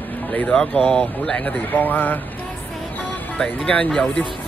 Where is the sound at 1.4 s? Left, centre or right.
Left.